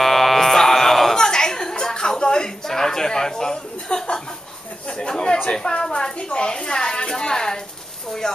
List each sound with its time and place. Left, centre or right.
0.0 s electric shaver: centre
1.1 s a sound: centre
4.8 s a woman's voice: left